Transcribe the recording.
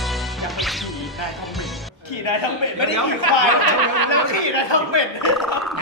จะไปขี่นายทองเหม็น ขี่นายทองเหม็นไม่ได้ขี่ควายแล้วขี่นายทองเหม็น